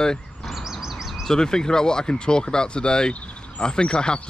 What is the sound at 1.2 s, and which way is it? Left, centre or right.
Speech, left.